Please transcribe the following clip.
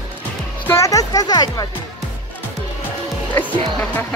Что надо сказать, Матвей? Спасибо.